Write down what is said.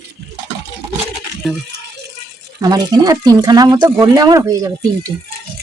আমার এখানে আর তিনখানার মতো গড়লে আমার হয়ে যাবে তিনটে।